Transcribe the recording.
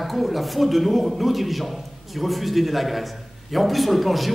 La faute de nos dirigeants qui refusent d'aider la Grèce. Et en plus, sur le plan